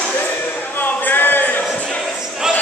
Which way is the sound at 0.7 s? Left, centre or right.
Left.